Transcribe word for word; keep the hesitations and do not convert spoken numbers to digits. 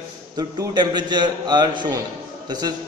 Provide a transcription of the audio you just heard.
So two temperature are shown. This is.